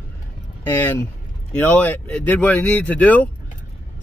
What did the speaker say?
And you know, it did what it needed to do.